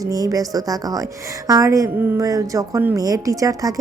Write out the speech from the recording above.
নিয়েই ব্যস্ত থাকা হয়। আর যখন মেয়ের টিচার থাকে।